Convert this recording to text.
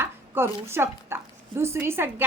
करू शकता. दुसरी सगळ्यात